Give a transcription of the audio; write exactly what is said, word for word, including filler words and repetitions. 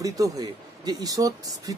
হয়ে যে ঈষৎ স্ফীত।